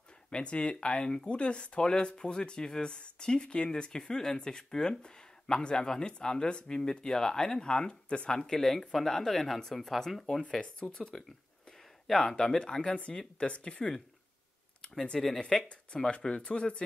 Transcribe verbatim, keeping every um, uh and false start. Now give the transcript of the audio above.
Wenn Sie ein gutes, tolles, positives, tiefgehendes Gefühl in sich spüren, machen Sie einfach nichts anderes, wie mit Ihrer einen Hand das Handgelenk von der anderen Hand zu umfassen und fest zuzudrücken. Ja, damit ankern Sie das Gefühl. Wenn Sie den Effekt zum Beispiel zusätzlich